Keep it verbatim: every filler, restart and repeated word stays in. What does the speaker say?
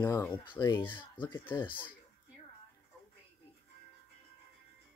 No, please. Look at this.